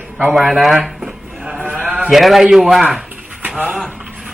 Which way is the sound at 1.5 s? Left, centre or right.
Right.